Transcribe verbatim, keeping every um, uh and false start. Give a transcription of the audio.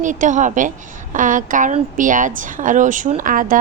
নিতে হবে, কারণ পেঁয়াজ, রসুন, আদা।